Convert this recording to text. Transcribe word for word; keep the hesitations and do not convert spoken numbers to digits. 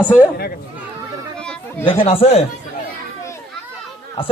আছে? দেখেন, আছে। আছে।